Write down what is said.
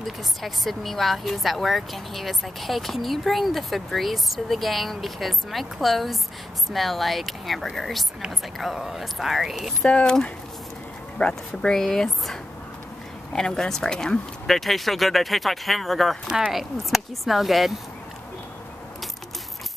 Lucas texted me while he was at work and he was like, hey, can you bring the Febreze to the game because my clothes smell like hamburgers. And I was like, oh, sorry. So I brought the Febreze and I'm gonna spray him. They taste so good, they taste like hamburger. All right, let's make you smell good.